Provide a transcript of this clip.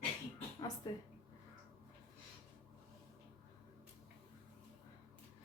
আস্তে।